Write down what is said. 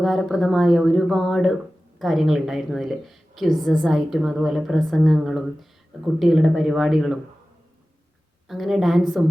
ഉപകാരപ്രദമായ ഒരുപാട് കാര്യങ്ങളുണ്ടായിരുന്നു അതിൽ. ക്വിസസായിട്ടും അതുപോലെ പ്രസംഗങ്ങളും കുട്ടികളുടെ പരിപാടികളും അങ്ങനെ ഡാൻസും.